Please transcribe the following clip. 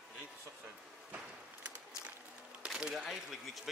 Rete zacht zijn. Wil je daar eigenlijk niks.